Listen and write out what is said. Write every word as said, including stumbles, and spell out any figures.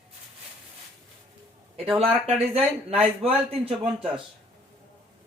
এটা হলো আরেকটা design, nice boil তিনশো পঞ্চাশ।